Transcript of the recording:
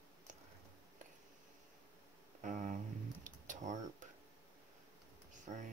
Tarp. Frame.